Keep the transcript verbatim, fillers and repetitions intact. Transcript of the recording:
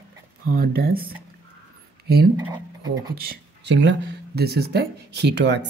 R dash N O H, சரிங்களா? This is the hetero.